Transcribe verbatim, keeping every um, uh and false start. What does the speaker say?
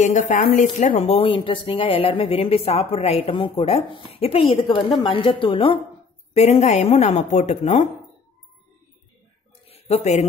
எங்கள் ஃபேமிலிஸில் ரொம்பவும் இன்ட்ரெஸ்டிங்காக எல்லாருமே விரும்பி சாப்பிட்ற ஐட்டமும் கூட. இப்போ இதுக்கு வந்து மஞ்சத்தூளும் பெருங்காயமும் நாம் போட்டுக்கணும். இப்போ பெருங்காயம்.